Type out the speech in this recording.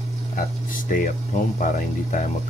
At stay at home para hindi tayo.